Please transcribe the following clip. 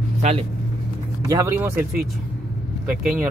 Sale. Ya abrimos el switch. Pequeño.